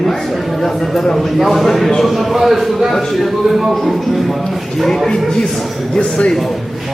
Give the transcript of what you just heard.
Я недаремно її Тут набрали студентів, коли мав DVP Disable.